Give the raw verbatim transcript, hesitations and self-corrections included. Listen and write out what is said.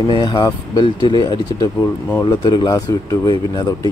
Half ബെൽറ്റിൽ അടിച്ചിട്ടപ്പോൾ മുകളിലത്തെ ഒരു glass വിട്ടുപോയി. പിന്നെ അത് ഒട്ടി.